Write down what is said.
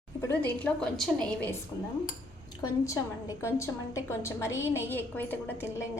ఇప్పుడు దీంట్లో కొంచెం నెయ్యి వేసుకుందాం. కొంచెం అండి, కొంచెం అంటే కొంచెం, మరీ నెయ్యి ఎక్కువైతే కూడా తినలేం.